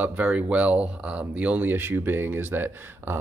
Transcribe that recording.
Up very well. The only issue being is that